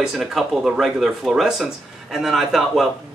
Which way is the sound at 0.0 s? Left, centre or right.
Centre.